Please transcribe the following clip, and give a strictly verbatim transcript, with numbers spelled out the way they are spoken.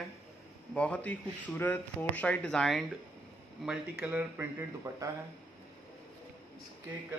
बहुत ही खूबसूरत four side designed multi colour printed dupatta है। इसके।